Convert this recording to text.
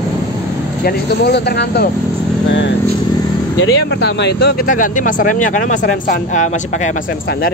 Jangan di situ mulu, ntar ngantuk. Nah, jadi yang pertama itu kita ganti master remnya karena master rem masih pakai master rem standar.